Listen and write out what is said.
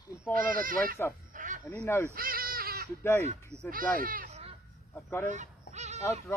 Impala that wakes up and he knows today is a day I've got to outrun.